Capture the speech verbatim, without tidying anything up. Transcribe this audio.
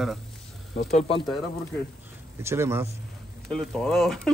No está el Pantera porque... Échale más. Échale todo.